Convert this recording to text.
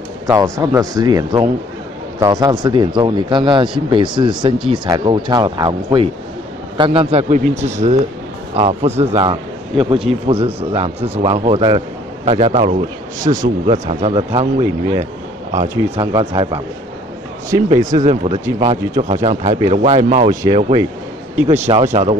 早上的10点钟，早上10点钟，你看看新北市生技采购洽谈会，刚刚在贵宾致辞啊，副市长叶慧清副市长致辞完后，在大家到了45个厂商的摊位里面啊去参观采访。新北市政府的经发局就好像台北的外贸协会，一个小小的。